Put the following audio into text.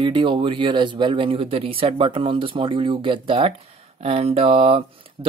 over here as well. When you hit the reset button on this module, you get that. And the